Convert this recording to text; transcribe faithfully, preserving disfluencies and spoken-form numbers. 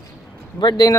Birthday na.